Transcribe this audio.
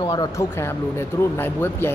ကတော့ထုတ်ခံရမလို့နဲ့သူတို့နိုင်ပွဲပြန်